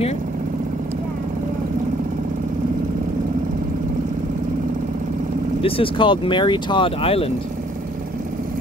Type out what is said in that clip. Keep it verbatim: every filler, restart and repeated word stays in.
Here? Yeah. This is called Mary Todd Island.